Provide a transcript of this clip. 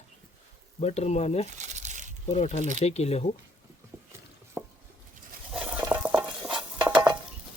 બટરમાં ને પરોઠાને શેકી લેવું.